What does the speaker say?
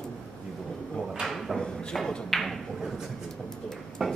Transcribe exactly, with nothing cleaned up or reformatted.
っていうところが怖かった。違うじゃん。